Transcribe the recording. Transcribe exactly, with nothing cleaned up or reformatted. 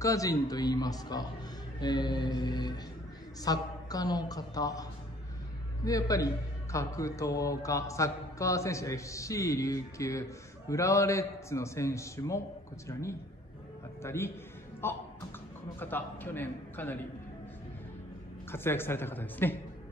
家人といいますか、えー、作家の方で、やっぱり格闘家、サッカー選手、エフシー琉球、浦和レッズの選手もこちらにあったり、あ、なんかこの方、去年かなり活躍された方ですね。